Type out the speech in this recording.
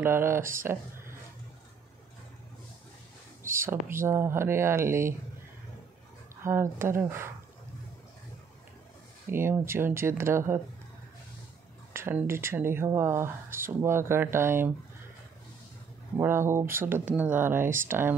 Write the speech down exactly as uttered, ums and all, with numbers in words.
रास्ता, सब्ज़ा हरियाली हर तरफ, ये ऊंचे ऊंचे दरख्त, ठंडी ठंडी हवा, सुबह का टाइम, बड़ा खूबसूरत नज़ारा है इस टाइम।